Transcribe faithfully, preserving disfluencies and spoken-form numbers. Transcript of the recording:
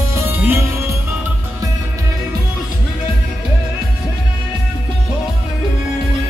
Ýygnanyp belli duş bilen ençeme tutaly.